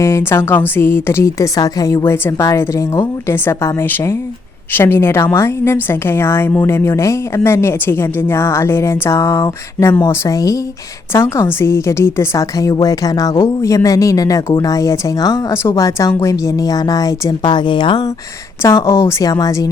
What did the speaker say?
ကျောင်းကောင်စီသတိသစ္စာခံယူပွဲကျင်းပတဲ့သတင်းကိုတင်ဆက်ပါမယ်ရှင်။ရှမ်းပြည်နယ်တောင်ပိုင်းနမ့်ဆန်ခရိုင်မိုးနယ်မြို့နယ်အမှတ်2အခြေခံပညာအလယ်တန်းကျောင်းနတ်မော်ဆွမ်းဤကျောင်းကောင်စီကတိသစ္စာခံယူပွဲအခမ်းအနားကိုယမန်နေ့နနက်9:00နာရီအချိန်ကအဆိုပါကျောင်းကွင်းပြင်နေရာ၌ကျင်းပခဲ့ရာကျောင်းအုပ်ဆရာမကြီး။